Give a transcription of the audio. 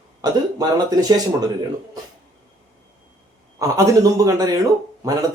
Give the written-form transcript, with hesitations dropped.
അത് മരണത്തിന് ശേഷമുള്ളൊരു രേണു. അതിനു മുമ്പ് കണ്ട രേണു മരണത്തിന്.